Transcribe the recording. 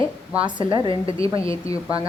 வாசலில் 2 தீபம் ஏற்றி வைப்பாங்க.